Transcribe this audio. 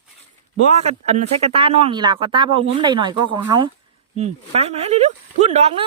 บ่กะอันใช้กระต้าน้องนี่ล่ะกระต้าพอหุ้มได้หน่อยก็ของเฮา ไปมาเร็วๆพุ่นดอกนึง